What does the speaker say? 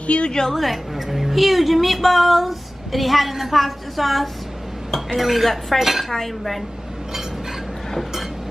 Huge, oh, look at it. Huge meatballs that he had in the pasta sauce. And then we got fresh Italian bread.